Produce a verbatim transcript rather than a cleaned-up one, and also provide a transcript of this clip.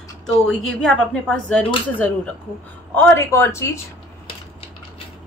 तो ये भी आप अपने पास ज़रूर से ज़रूर रखो। और एक और चीज़।